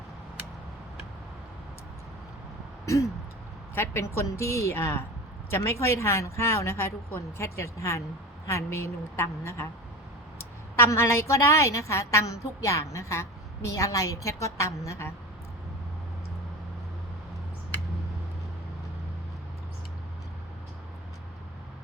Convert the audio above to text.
แคทเป็นคนที่ จะไม่ค่อยทานข้าวนะคะ ทุกคนแคทจะทานเมนูตำนะคะ ตำอะไรก็ได้นะคะตำทุกอย่างนะคะ มีอะไรแคทก็ตำนะคะ